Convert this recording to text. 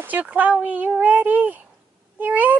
You, Chloe, you ready? You ready?